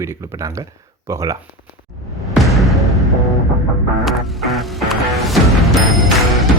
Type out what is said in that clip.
வீடியோக்குள்ள இப்போ நாங்கள் போகலாம்.